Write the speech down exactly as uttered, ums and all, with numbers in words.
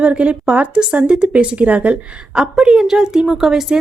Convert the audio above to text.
பார்த்து சந்தித்து பேசுகிறார்கள். அப்படியென்றால் திமுகவை சேர்ந்த